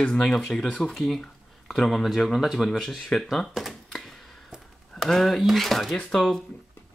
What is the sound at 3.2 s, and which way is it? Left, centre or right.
Typewriter, centre.